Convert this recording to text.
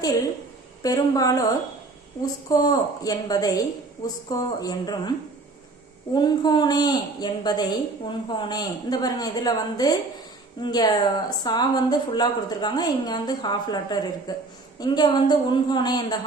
பெரும்பாலோர் உஸ்கோ என்பதை உஸ்கோ என்றும் உன்ஹோனே என்பதை உன்ஹோனே. இந்த பாருங்க, இதில் வந்து இங்கே சா வந்து ஃபுல்லாக கொடுத்துருக்காங்க, இங்கே வந்து ஹாஃப் லெட்டர் இருக்குது. இங்கே வந்து உன்ஹோனே இந்த